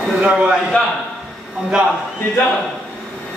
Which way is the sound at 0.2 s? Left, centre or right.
Centre.